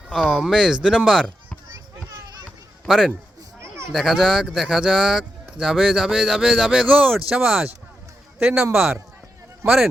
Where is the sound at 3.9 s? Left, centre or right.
Centre.